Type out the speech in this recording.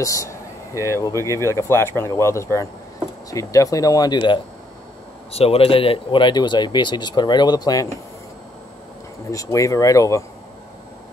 Yeah, it will give you like a flash burn, like a welder's burn. So you definitely don't want to do that. So what I do is I basically just put it right over the plant and just wave it right over.